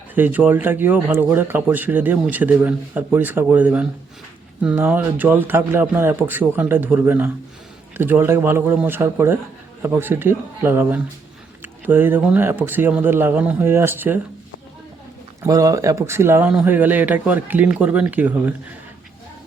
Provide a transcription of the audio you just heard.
সেই জলটাকেও ভালো করে কাপড় ছিঁড়ে দিয়ে মুছে দেবেন আর পরিষ্কার করে দেবেন। না জল থাকলে আপনার অ্যাপক্সি ওখানটায় ধরবে না। তো জলটাকে ভালো করে মোছার পরে অ্যাপক্সিটি লাগাবেন। তো এই দেখুন, অ্যাপক্সি আমাদের লাগানো হয়ে আসছে। বা অ্যাপক্সি লাগানো হয়ে গেলে এটাকে আর ক্লিন করবেন কীভাবে?